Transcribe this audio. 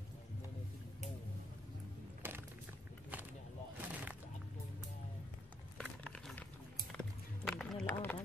នៅល្អតា។